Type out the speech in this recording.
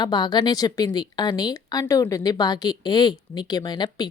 బాగానే చెప్పింది అని అంటూ ఉంటుంది బాగి. ఏ నీకేమైనా